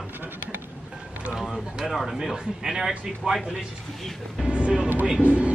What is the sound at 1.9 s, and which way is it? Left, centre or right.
Speech, centre.